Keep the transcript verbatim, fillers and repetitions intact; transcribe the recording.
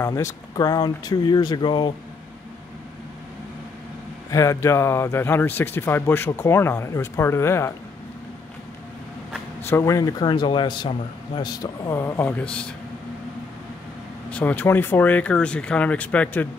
This ground two years ago had uh, that hundred sixty-five bushel corn on it. It was part of that. So it went into Kernza last summer, last uh, August. So the twenty-four acres, you kind of expected.